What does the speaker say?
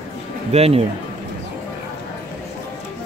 Venue.